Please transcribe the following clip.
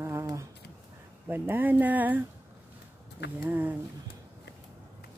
Banana. Ayan.